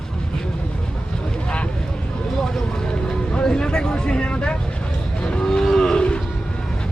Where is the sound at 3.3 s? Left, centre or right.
Centre.